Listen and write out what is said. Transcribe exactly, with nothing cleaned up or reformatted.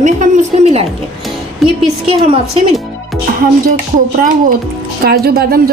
में हम उसमें मिलाएंगे। ये पीस के हम आपसे मिला हम जो खोपरा वो काजू बादाम जो।